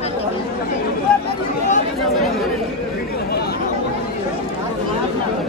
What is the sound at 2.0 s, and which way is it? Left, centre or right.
Chatter, centre.